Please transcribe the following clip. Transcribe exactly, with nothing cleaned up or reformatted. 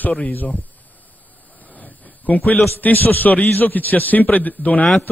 Sorriso. Con quello stesso sorriso che ci ha sempre donato.